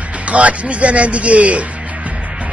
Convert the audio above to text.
قاط می‌زنن دیگه.